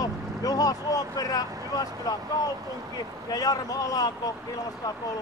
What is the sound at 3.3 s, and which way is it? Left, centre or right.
Speech, left.